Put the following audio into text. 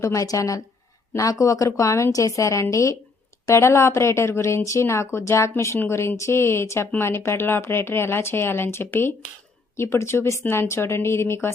To my channel. నాకు ఒకరు comment చేశారండి, పెడల్ ఆపరేటర్ గురించి, నాకు జాక్ మిషన్ గురించి చెప్పమని, పెడల్ ఆపరేటర్ ఎలా చేయాలని చెప్పి. ఇప్పుడు చూపిస్తున్నాను చూడండి. ఇది మీకు.